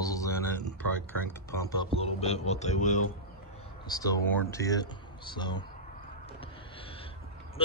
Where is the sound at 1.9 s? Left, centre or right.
Centre.